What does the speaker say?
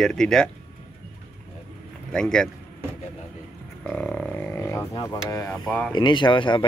Biar tidak lengket. Lengket nanti. Oh. Sausnya pakai apa? Ini saus apa?